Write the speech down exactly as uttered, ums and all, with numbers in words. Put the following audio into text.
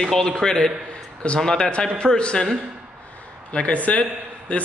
Take all the credit because I'm not that type of person. Like I said, this